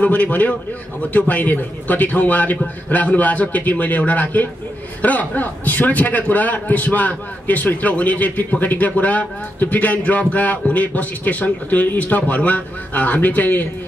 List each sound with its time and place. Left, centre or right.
0.0 s a man's voice: left